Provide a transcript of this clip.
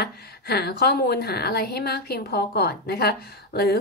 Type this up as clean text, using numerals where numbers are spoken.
หาข้อมูลหาอะไรให้มากเพียงพอก่อนนะคะ หรือ